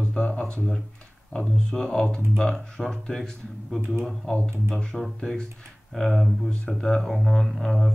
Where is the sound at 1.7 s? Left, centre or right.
Centre.